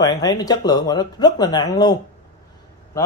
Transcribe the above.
Bạn thấy nó chất lượng và nó rất là nặng luôn. Đó.